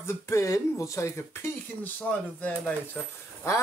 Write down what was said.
The bin, we'll take a peek inside of there later.